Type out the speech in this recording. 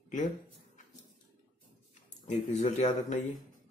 Clear? एक result याद रखना ये।